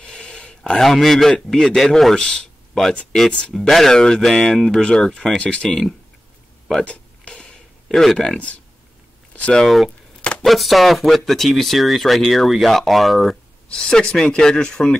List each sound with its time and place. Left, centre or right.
0.0 s a sound: centre
0.7 s a man's voice: centre
6.8 s a sound: left
7.9 s a man's voice: centre
9.5 s a man's voice: centre
13.7 s a man's voice: centre